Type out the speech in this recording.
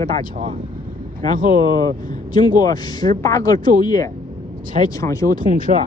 个大桥啊，然后经过18个昼夜才抢修通车。